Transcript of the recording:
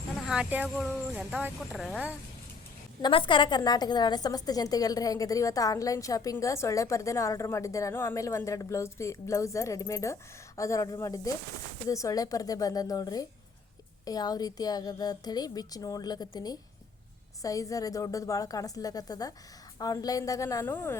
ನನ್ನ ಹಾಟ್ಯಾಗಳು ಎಂಥವು ಹಾಕಿ. ನಮಸ್ಕಾರ ಕರ್ನಾಟಕದ ನಾಡ ಸಮಸ್ತ ಜನತೆಗೆ ಎಲ್ಲರೂ ಹೆಂಗಿದ್ರಿ? ಇವತ್ತು ಆನ್ಲೈನ್ ಶಾಪಿಂಗ್ ಸೊಳ್ಳೆ ಪರ್ದೆನ ಆರ್ಡರ್ ಮಾಡಿದ್ದೆ ನಾನು. ಆಮೇಲೆ ಒಂದೆರಡು ಬ್ಲೌಸ್ ರೆಡಿಮೇಡ್ ಅದು ಆರ್ಡರ್ ಮಾಡಿದ್ದೆ. ಇದು ಸೊಳ್ಳೆ ಪರ್ದೆ ಬಂದದ ನೋಡ್ರಿ, ಯಾವ ರೀತಿ ಆಗದ ಅಂಥೇಳಿ ಬಿಚ್ಚಿ ನೋಡ್ಲಕತ್ತೀನಿ. ಸೈಜರ ದೊಡ್ಡದು ಭಾಳ ಕಾಣಿಸ್ಲಕತ್ತದ. ಆನ್ಲೈನ್ದಾಗ ನಾನು.